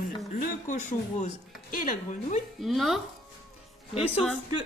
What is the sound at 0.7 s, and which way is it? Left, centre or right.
Speech, left.